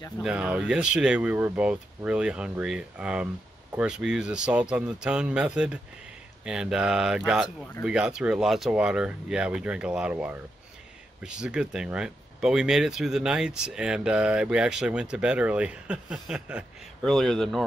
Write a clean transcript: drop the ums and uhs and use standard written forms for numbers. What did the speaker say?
No, Definitely not. Yesterday we were both really hungry. Of course, we used the salt on the tongue method, and we got through it. Lots of water. Yeah, we drank a lot of water, which is a good thing, right? But we made it through the nights, and we actually went to bed early, earlier than normal.